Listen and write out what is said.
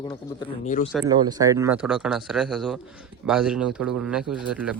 ઘણું કબૂતરને નીરું છે એટલે ઓલે સાઈડમાં થોડા ઘણા સરે છે. જો બાજરીને એવું થોડું ઘણું નાખ્યું છે એટલે.